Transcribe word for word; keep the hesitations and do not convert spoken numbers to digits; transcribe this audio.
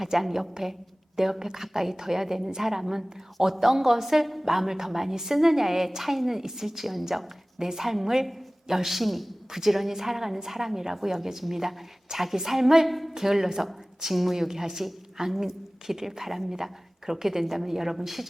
가장 옆에, 내 옆에 가까이 둬야 되는 사람은 어떤 것을 마음을 더 많이 쓰느냐의 차이는 있을지언정 내 삶을 열심히 부지런히 살아가는 사람이라고 여겨집니다. 자기 삶을 게을러서 직무유기하지 않기를 바랍니다. 그렇게 된다면 여러분 시중